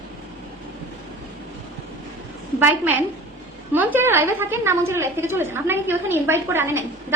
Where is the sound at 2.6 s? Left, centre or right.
Centre.